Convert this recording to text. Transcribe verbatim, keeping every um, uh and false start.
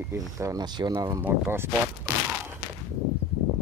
International Motorsport.